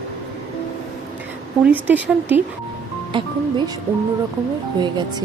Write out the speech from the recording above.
পুরী স্টেশনটি এখন বেশ অন্য রকমের হয়ে গেছে।